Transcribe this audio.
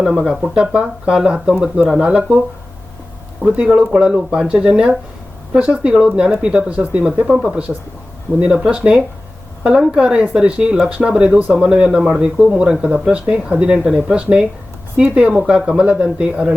ಮಗ ಪುಟ್ಟಪ್ಪ, ಕಾಲ 1904, ಕೃತಿಗಳು ಕೊಳಲು ಪಾಂಚಜನ್ಯ, ಪ್ರಶಸ್ತಿಗಳು ಜ್ಞಾನಪೀಠ ಪ್ರಶಸ್ತಿ ಮತ್ತು ಪಂಪ ಪ್ರಶಸ್ತಿ. ಮುಂದಿನ ಪ್ರಶ್ನೆ, ಅಲಂಕಾರ ಹೆಸರಿಸಿ ಲಕ್ಷಣ ಬರೆದು ಸಮನ್ವಯವನ್ನು ಮಾಡಬೇಕು. 3 ಅಂಕದ ಪ್ರಶ್ನೆ. 18ನೇ ಪ್ರಶ್ನೆ, ಸೀತೆಯ ಮುಖ ಕಮಲದಂತೆ ಅರಳಿ.